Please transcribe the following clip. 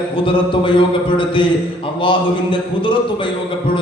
ഖുദ്റത്ത് ഉപയോഗപ്പെടുത്തി, അള്ളാഹുവിന്റെ ഖുദ്റത്ത് ഉപയോഗപ്പെടുത്തി.